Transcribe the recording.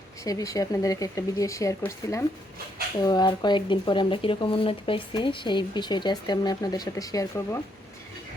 সে বিষয়ে আপনাদেরকে একটা ভিডিও শেয়ার করছিলাম। তো আর কয়েকদিন পরে আমরা কীরকম উন্নতি পাইছি সেই বিষয়টা আজকে আমি আপনাদের সাথে শেয়ার করব।